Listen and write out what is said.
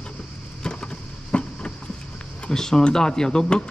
Questi sono dati autobloccati.